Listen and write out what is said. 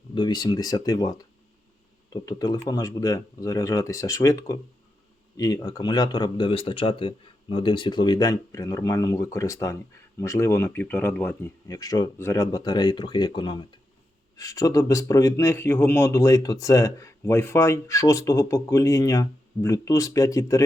До 80 Вт. Тобто телефон наш буде заряджатися швидко і акумулятора буде вистачати на один світловий день при нормальному використанні, можливо, на 1,5-2 дні, якщо заряд батареї трохи економити. Щодо безпровідних його модулей, то це Wi-Fi 6 покоління, Bluetooth 5.3.